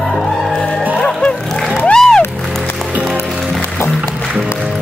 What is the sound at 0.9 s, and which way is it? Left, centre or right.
Music, left.